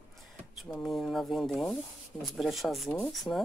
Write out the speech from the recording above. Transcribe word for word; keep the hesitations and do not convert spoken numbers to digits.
Tinha uma menina vendendo nos brechazinhos, né?